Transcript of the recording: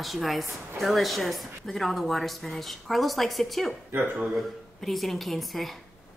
You guys, delicious. Look at all the water spinach. Carlos likes it too. Yeah, it's really good. But he's eating canes today.